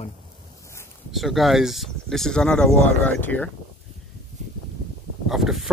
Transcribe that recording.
So guys, this is another wall right here of the